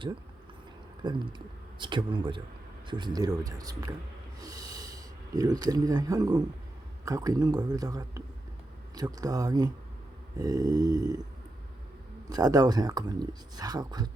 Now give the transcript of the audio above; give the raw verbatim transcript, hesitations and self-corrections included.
그다음에 지켜보는 거죠. 슬슬 내려오지 않습니까? 내려올 때는 그냥 현금 갖고 있는 거예요. 그러다가 또 적당히 에이, 싸다고 생각하면 사갖고서.